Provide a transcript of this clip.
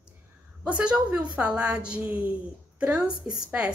Você já ouviu falar de transespécie?